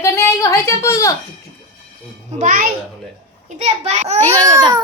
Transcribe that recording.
ఇక్కడ ఇగో, హాయ్ చెప్పు ఇగో. బాయ్. ఇదే బాయ్. ఇగో ఇగో దా.